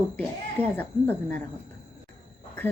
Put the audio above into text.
ते आज आपण बघणार आहोत.